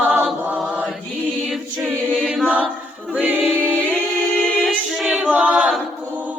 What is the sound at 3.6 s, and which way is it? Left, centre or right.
A capella, left.